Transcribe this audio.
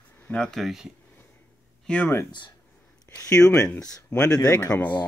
Not the humans. Humans. When did they come along?